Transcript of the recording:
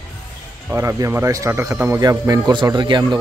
और अभी हमारा स्टार्टर ख़त्म हो गया, अब main course order किया हम लोग।